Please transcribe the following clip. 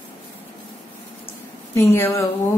நீங்கள்.